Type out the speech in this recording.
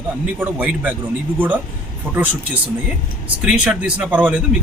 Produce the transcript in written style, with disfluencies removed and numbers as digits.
అన్ని కూడా white background. ఇవి కూడా ఫోటో షూట్ చేస్తున్నాయి. స్క్రీన్ షాట్ తీసినా పర్వాలేదు మీకు.